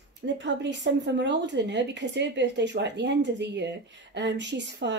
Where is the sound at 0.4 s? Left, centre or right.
Right.